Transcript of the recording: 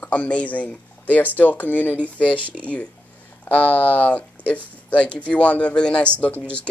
amazing. They are still community fish. If you want a really nice look, you just